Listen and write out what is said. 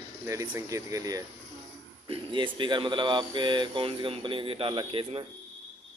Ladies संगीत के लिए। ये स्पीकर मतलब आपके कौन सी कंपनी की डाल रखी है इसमें?